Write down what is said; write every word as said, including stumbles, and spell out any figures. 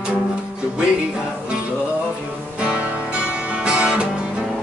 The way I love you.